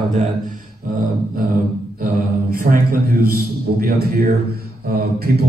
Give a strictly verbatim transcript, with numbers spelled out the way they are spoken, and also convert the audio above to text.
That uh, uh, uh, Franklin, who's will be up here, uh, people.